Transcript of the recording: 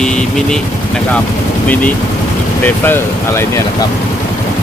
มินินะครับมินิ เลเซอร์อะไรเนี่ยแหละครับ